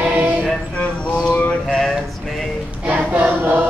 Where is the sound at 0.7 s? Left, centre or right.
Left.